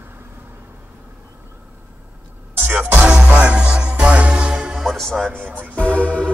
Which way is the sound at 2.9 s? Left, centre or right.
Right.